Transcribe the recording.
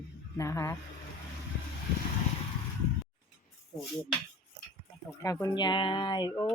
นะคะ ค่ะคุณยายโอ้